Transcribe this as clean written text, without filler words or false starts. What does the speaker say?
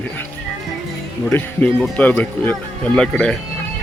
ನೋಡಿ, ನೀವು ನೋಡ್ತಾ ಇರಬೇಕು ಎಲ್ಲ ಕಡೆ.